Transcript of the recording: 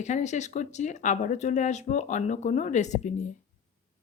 এখানে শেষ করছি, আবারও চলে আসবো অন্য কোনো রেসিপি নিয়ে।